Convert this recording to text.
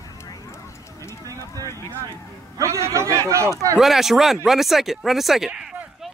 Anything up there, you got it. Go get it, go get it, go. Run, Asher, run. Run a second. Run a second.